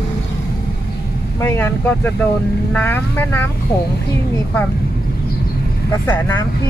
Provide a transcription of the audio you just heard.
ไม่งั้นก็จะโดนน้ำแม่น้ำโขงที่มีความ กระแสน้ำที่